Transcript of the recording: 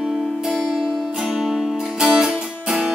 (no speech)